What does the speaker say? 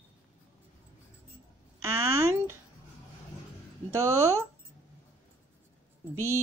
And the bee.